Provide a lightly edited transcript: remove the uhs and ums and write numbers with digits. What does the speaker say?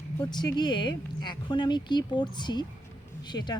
হচ্ছে গিয়ে এখন আমি কি পড়ছি সেটা।